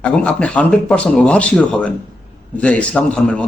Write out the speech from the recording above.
এবং আপনি 100% over sure হবেন যে ইসলাম ধর্মের মধ্যে।